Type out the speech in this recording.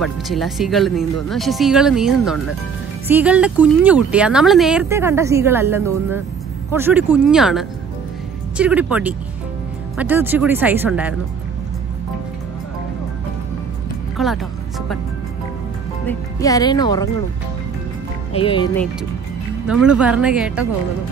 പഠിപ്പിച്ചില്ല സീകൾ നീന്തുമെന്ന്. പക്ഷെ സീകൾ നീന്തുന്നുണ്ട്. സീകളുടെ കുഞ്ഞു കുട്ടിയാ. നമ്മൾ നേരത്തെ കണ്ട സീകളല്ലെന്ന് തോന്നുന്നു. കുറച്ചുകൂടി കുഞ്ഞാണ്, ഇച്ചിരി കൂടി പൊടി. മറ്റേത് ഇച്ചിരി കൂടി സൈസ് ഉണ്ടായിരുന്നു. കൊള്ളാട്ടോ, സൂപ്പർ. ഈ അരേനെ ഉറങ്ങണു. അയ്യോ എഴുന്നേറ്റു. നമ്മൾ പറഞ്ഞ കേട്ടെന്ന് തോന്നുന്നു.